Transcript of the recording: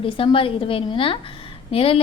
December 28న.